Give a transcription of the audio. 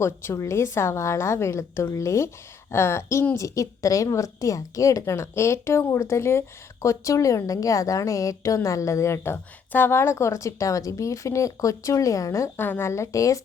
കൊച്ചുള്ളി, സവാള, വെളുത്തുള്ളി, ഇഞ്ചി ഇത്രയും വൃത്തിയാക്കി എടുക്കണം. ഏറ്റവും കൂടുതൽ കൊച്ചുള്ളി ഉണ്ടെങ്കിൽ അതാണ് ഏറ്റവും നല്ലത് കേട്ടോ. സവാള കുറച്ചിട്ടാൽ മതി. ബീഫിന് കൊച്ചുള്ളിയാണ് നല്ല ടേസ്റ്റ്.